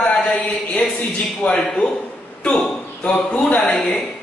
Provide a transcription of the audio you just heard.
आ जाइए x is equal to 2, तो 2 डालेंगे।